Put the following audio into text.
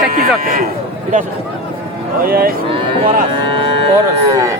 এটা কি জাতের? এটা করস।